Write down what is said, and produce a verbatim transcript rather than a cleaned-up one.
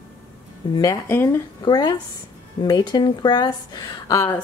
Matin grass, Matin grass. Uh,